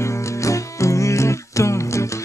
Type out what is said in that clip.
うんと。